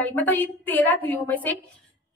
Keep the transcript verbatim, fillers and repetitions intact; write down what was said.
मतलब ये तेरह गृहों में से।